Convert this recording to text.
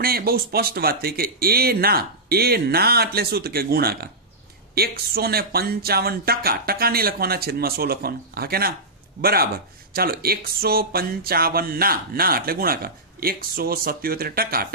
આપણે બહુ સ્પષ્ટ વાત થઈ કે એ ના એટલે શું? તો કે ગુણાકાર. 155%, ટકા નહીં લખવાના, છેદમાં 100 લખવાનું, હા કે ના? બરાબર. ચાલો, 155 ના, ના એટલે ગુણાકાર, 177%.